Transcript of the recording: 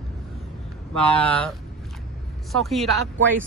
Và sau khi đã quay.